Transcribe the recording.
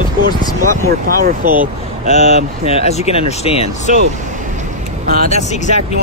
Of course, it's a lot more powerful, as you can understand. So that's exactly.